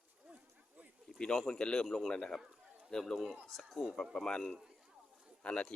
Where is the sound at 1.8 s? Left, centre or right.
Centre.